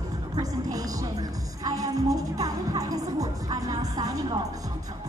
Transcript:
Presentation. I am Muk Kalitai Tasabut. I'm now signing off.